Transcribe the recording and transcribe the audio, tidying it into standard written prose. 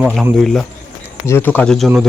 আলহামদুলিল্লাহ। যেহেতু কাজের জন্য।